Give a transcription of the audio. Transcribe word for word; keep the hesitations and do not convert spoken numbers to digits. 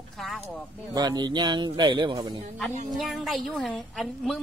ขาออกเด้ บ้านนี้ย่างได้เลยบ่ครับบัดนี้ อันย่างได้อยู่แห่งอันมือ